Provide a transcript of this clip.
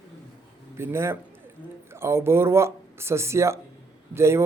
പിന്നെ അപൂർവ സസ്യ ജൈവ.